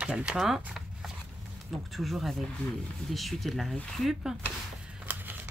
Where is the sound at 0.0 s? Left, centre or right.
Right.